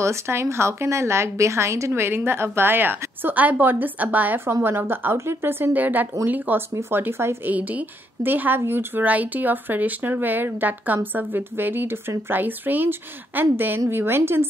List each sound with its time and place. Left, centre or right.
0.0 s a woman's voice: right
4.5 s a woman's voice: right
7.5 s a woman's voice: right